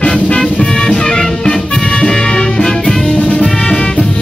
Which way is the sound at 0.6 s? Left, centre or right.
Left.